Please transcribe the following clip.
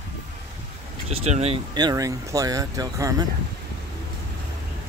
Just entering Playa del Carmen.